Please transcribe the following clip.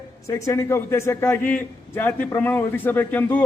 ಶೈಕ್ಷಣಿಕ ಉದ್ದೇಶಕ್ಕಾಗಿ ಜಾತಿ ಪ್ರಮಾಣ ಒದಗಿಸಬೇಕೆಂದು.